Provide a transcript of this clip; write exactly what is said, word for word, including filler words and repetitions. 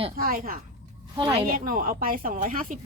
ใช่ค่ะ เท่าไหร่ ไม้แยกหน่อเอาไปสองร้อยห้าสิบ